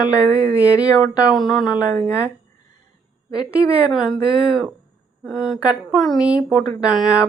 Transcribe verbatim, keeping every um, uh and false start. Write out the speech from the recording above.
நல்லது. இது எரிய விட்டால் இன்னும் நல்லதுங்க. வெட்டி வேர் வந்து கட் பண்ணி போட்டுக்கிட்டாங்க.